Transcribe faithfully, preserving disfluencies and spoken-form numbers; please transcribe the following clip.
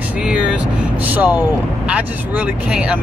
Years. So I just really can't.